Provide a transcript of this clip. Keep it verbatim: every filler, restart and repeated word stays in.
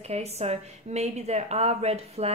Okay, so maybe there are red flags.